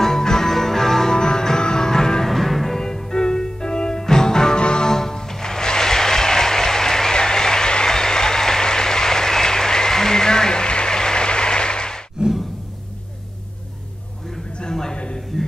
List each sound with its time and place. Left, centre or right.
0.0 s music: centre
1.1 s music: left
2.2 s music: centre; by 4.6 s left
4.6 s music: left
4.8 s music: centre
12.2 s a sound: right
14.6 s a sound: centre
15.3 s music: centre